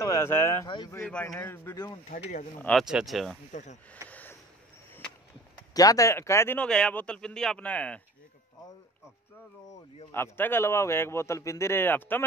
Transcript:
होया सै? अच्छा, अच्छा। कै दिन हो गया या बोतल पिंदी आपने? हफ्ता का लवा हो गया एक बोतल पिंदी रे, हफ्ता में।